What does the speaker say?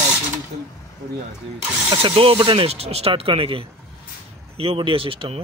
यहाँ से भी सेल्फ और यहाँ से भी सेल्फ। अच्छा, दो बटन है स्टार्ट करने के, यो बढ़िया सिस्टम है।